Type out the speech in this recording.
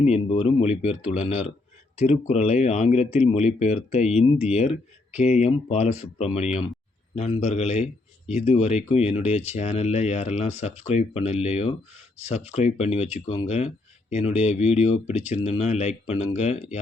என்பவரும் மொழிபெயர்த்துள்ளனர். திருக்குறளை ஆங்கிலத்தில் மொழிபெயர்த்த இந்தியர் KM Balasubramaniam. நண்பர்களே, இது வரைக்கும் என்னுடைய சேனலில் யாரெல்லாம் சப்ஸ்கிரைப் பண்ணலையோ சப்ஸ்கிரைப் பண்ணி வச்சுக்கோங்க. என்னுடைய வீடியோ பிடிச்சிருந்துன்னா லைக் பண்ணுங்கள்.